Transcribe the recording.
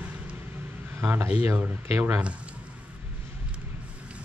Đó, đẩy vô rồi kéo ra nè.